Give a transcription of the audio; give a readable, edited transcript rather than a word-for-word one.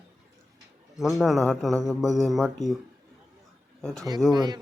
મંડાણા હટણા તો બધે માટીયું હેઠળ જોવે.